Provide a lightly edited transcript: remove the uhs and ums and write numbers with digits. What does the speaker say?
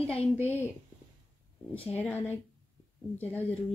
Time पे शहर आना ज़्यादा ज़रूरी।